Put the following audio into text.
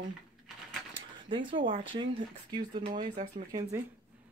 Thanks for watching. Excuse the noise. That's Makenzie.